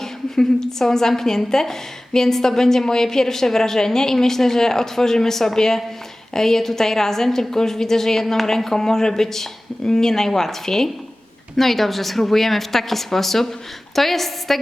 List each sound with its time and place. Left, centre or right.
0.0 s a woman's voice: centre